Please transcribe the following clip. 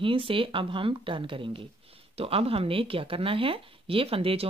यहीं से अब हम टर्न करेंगे। तो अब हमने क्या करना है, ये फंदे जो